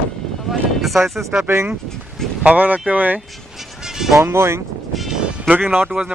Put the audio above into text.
Decisive stepping, हवा लगते हुए, on going, looking now towards.